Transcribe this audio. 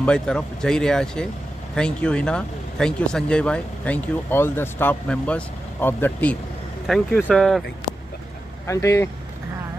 Mumbai તરફ જઈ રહ્યા છે. Thank you Hina, thank you Sanjaybhai, thank you all the staff members of the team. Thank you sir. Aunty. હા.